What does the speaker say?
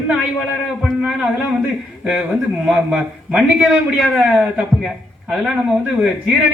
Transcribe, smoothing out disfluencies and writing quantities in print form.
ஆய்வாளராக பண்ணாலும் அதெல்லாம் வந்து வந்து மன்னிக்கவே முடியாத தப்புங்க. அதெல்லாம் நம்ம வந்து ஜீரணி.